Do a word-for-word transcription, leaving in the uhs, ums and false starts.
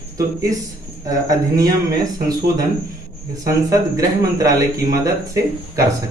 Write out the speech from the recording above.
तो इस अधिनियम में संशोधन संसद गृह मंत्रालय की मदद से कर सकती।